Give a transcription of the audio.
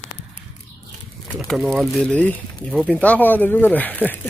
Trocando o óleo dele aí. E vou pintar a roda, viu, galera?